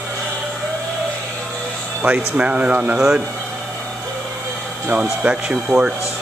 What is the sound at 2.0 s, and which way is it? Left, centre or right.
Speech, right.